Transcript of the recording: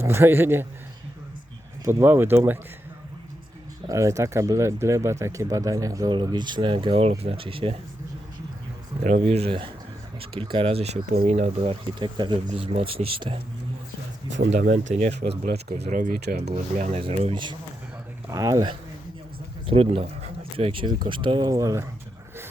Zbrojenie pod mały domek, ale taka gleba, takie badania geologiczne, geolog znaczy się, robił, że aż kilka razy się upominał do architekta, żeby wzmocnić te fundamenty. Nie szło z bloczków zrobić, trzeba było zmiany zrobić, ale trudno. Człowiek się wykosztował, ale.